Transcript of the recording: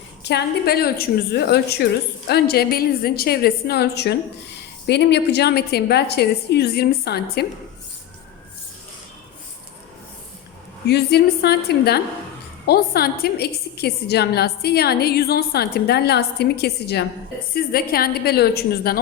Kendi bel ölçümüzü ölçüyoruz. Önce belinizin çevresini ölçün. Benim yapacağım eteğin bel çevresi 120 santim. 120 santimden 10 santim eksik keseceğim lastiği. Yani 110 santimden lastiğimi keseceğim. Siz de kendi bel ölçünüzden